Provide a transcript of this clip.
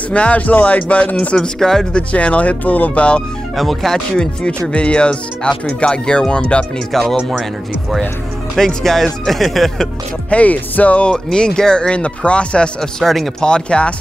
Smash the like button, subscribe to the channel, hit the little bell, and we'll catch you in future videos after we've got Garrett warmed up and he's got a little more energy for you. Thanks, guys. Hey, so me and Garrett are in the process of starting a podcast.